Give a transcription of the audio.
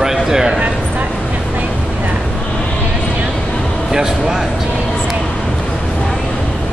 Right there. I'm stuck. I can't play do that. You understand? Guess what? You need to say.